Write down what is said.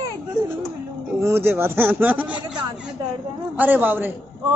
1-2 दिन में मिलूंगी। मुझे पता है ना। मेरे दांत में दर्द है ना। अरे बाप रे।